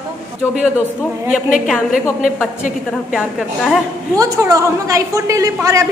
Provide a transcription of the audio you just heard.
जो भी हो दोस्तों, ये अपने कैमरे को अपने बच्चे की तरह प्यार करता है। वो छोड़ो, हम लोग आईफोन नहीं ले पा रहे।